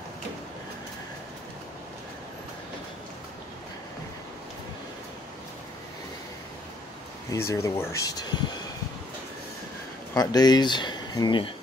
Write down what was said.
These are the worst. Hot days, and